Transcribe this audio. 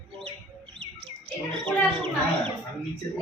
এখানে খোলা নাই। আমি নিচে।